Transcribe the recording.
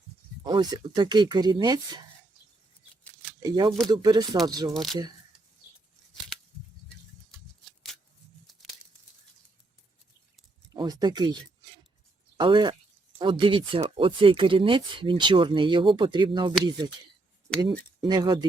Ось такий корінець я буду пересаджувати. Ось такий. Але от дивіться, оцей корінець, він чорний, його потрібно обрізати. Він не годиться.